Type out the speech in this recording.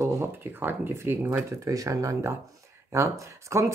So, hopp, die Karten, die fliegen heute durcheinander. Ja, es kommt